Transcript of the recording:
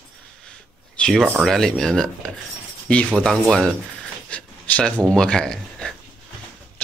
菊宝在里面呢，一夫当关，三夫莫开。